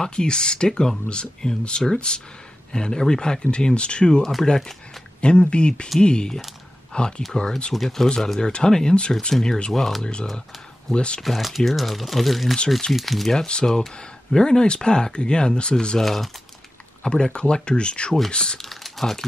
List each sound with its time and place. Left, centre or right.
0.0 s speech: left
5.2 s speech: left
7.7 s speech: centre; by 9.1 s left
9.3 s speech: centre
10.9 s speech: left
11.1 s speech: centre
13.5 s speech: centre
16.0 s speech: centre
17.0 s speech: left
18.6 s typing: centre